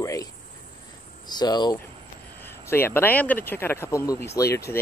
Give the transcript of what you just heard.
So yeah, but I am going to check out a couple movies later today.